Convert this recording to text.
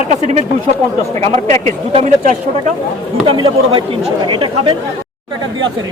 কাছে নেবেন 250 টাকা। আমার প্যাকেজ দুটা মিলে 400 টাকা, দুটা মিলে বড় ভাই 300 টাকা। এটা খাবেন টাকা দিয়ে আছে।